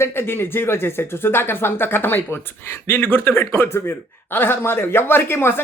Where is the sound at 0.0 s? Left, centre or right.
Left.